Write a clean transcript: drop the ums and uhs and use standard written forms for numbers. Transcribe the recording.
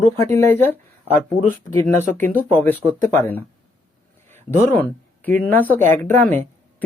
Fertiliser আর পুরুষ কীটনাশক কিন্তু প্রবেশ করতে পারে না। ধরুন কীটনাশক এক ড্রামে